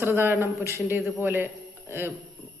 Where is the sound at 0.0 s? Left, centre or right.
Right.